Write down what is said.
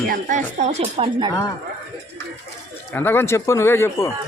ఎంత ఇస్తావో చెప్పు అంటున్నాడు. ఎంత కొంచెం చెప్పు, నువ్వే చెప్పు.